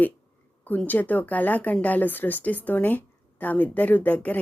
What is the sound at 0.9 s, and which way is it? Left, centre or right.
Speech, left.